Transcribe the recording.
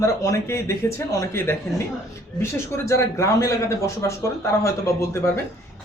আপনারা অনেকেই দেখেছেন, অনেকেই দেখেননি। বিশেষ করে যারা গ্রাম এলাকাতে বসবাস করেন তারা হয়তো বা বলতে পারবেন।